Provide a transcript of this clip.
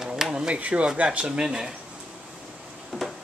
I want to make sure I got some in there.